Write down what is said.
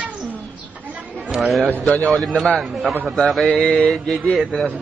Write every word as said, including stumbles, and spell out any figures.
Okay, si Doña Olive naman. Tapos na tayo kay J J. Ito na si